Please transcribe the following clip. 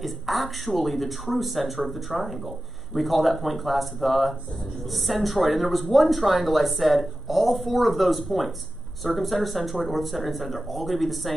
Is actually the true center of the triangle. We call that point class the centroid. And there was one triangle I said all four of those points, circumcenter, centroid, orthocenter, incenter, they're all going to be the same.